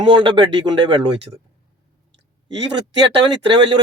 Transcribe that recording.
മോളുടെ ബെഡിൽ കൊണ്ടേ വെള്ളം ഒഴിച്ചത്. ഈ വൃത്തികെട്ടവൻ ഇത്രയും വലിയ.